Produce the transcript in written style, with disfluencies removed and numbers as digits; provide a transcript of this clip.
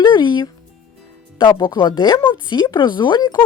Кольорів та покладемо в ці прозорі.